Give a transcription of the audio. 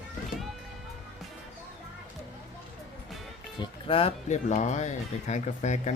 โอเคครับเรียบร้อยไปทานกาแฟกัน